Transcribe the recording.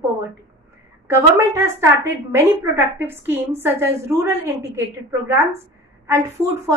Poverty. Government has started many productive schemes such as rural integrated programs and food for